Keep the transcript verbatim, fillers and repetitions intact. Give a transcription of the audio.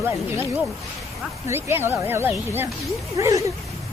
อร่อยจริงๆนะยู ไม่แกล้งอร่อยอร่อยจริงๆเนี่ย